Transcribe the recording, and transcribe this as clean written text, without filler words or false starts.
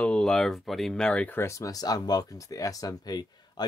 Hello everybody, Merry Christmas and welcome to the SMP. I